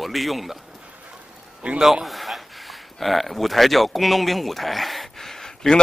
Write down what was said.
利用的。领导，哎，舞台叫工农兵舞台。领导。